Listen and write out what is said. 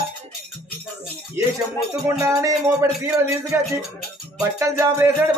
ఏషం ముత్తుకుండా అని మోపడి చీరలు తీసుకొచ్చి బట్టలు జాబ్ వేసాడు.